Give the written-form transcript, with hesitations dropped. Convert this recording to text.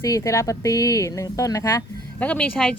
เทราปตีหนึ่งต้นนะคะ แล้วก็มีชาย